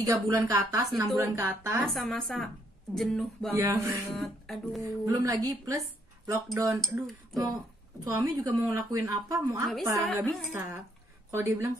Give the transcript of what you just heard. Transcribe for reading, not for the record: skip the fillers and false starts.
3 bulan ke atas, 6 bulan ke atas. Masa-masa jenuh banget. Aduh. Belum lagi plus lockdown. Aduh, mau suami juga mau ngelakuin apa, mau apa, nggak bisa. Kalau dia bilang.